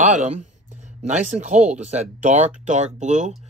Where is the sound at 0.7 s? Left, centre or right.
Right.